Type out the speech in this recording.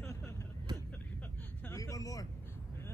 We need one more.